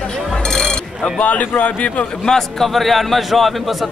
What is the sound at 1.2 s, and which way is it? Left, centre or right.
Speech, left.